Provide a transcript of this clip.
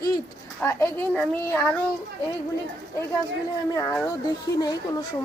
It again. আমি আরও এই গাছগুলি আমি আরও দেখি নেই কোনো সময়।